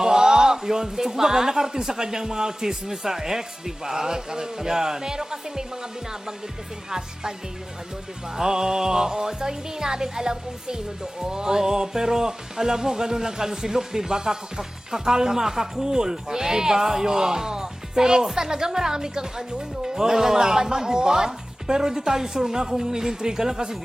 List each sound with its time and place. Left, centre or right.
0.0 s speech: centre
8.4 s speech: right